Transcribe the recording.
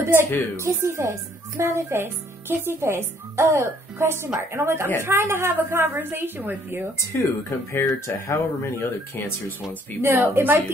Be like, Two. Kissy face, smiley face, kissy face, oh, question mark. And I'm like, I'm trying to have a conversation with you. Two compared to however many other cancerous ones people No, it might